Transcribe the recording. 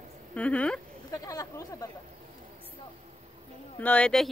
Dice que son las cruces, ¿verdad? No es de